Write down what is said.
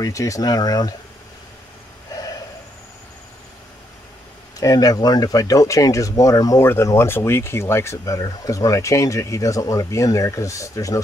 Are you chasing that around? And I've learned if I don't change his water more than once a week, he likes it better. Because when I change it, he doesn't want to be in there because there's no